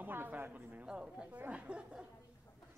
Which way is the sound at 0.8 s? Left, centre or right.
Centre.